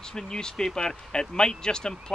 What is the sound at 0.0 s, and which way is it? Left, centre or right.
Speech, centre.